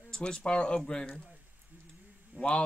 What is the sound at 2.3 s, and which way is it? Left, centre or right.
Speech, centre.